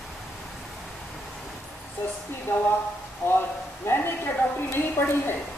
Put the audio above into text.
सस्ती दवा। और मैंने क्या डॉक्टरी नहीं पढ़ी है?